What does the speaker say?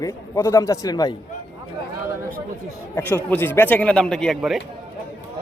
কত দাম চাচ্ছিলেন ভাই? 125। বেচা কেনা দামটা কি একবারে?